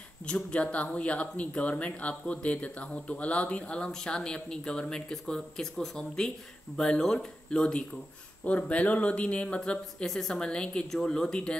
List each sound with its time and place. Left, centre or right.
0.3 s speech: centre